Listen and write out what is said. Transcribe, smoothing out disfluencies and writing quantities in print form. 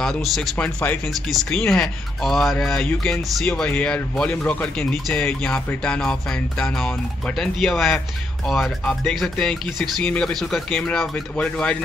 दूँ 6.5 इंच की स्क्रीन है और you can see over here volume rocker के नीचे यहाँ पे turn off and turn on button दिया हुआ है। और आप देख सकते हैं कि 16 मेगापिक्सल का camera with wide.